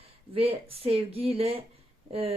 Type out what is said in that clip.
Ve sevgiyle.